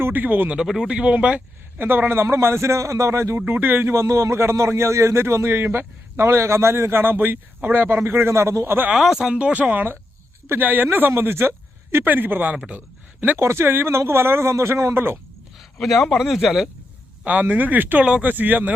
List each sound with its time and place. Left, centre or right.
0.0 s speech: right
0.5 s speech: centre
1.8 s speech: right
3.4 s speech: right
9.0 s speech: centre
9.3 s speech: centre
12.5 s speech: centre
13.4 s speech: right
15.8 s speech: centre
17.2 s speech: right
18.0 s speech: centre
18.3 s speech: right